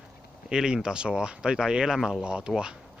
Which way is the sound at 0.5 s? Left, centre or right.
Centre.